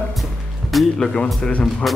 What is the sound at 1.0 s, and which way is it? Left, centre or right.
Speech, centre.